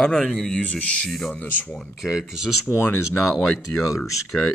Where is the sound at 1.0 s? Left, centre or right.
Centre.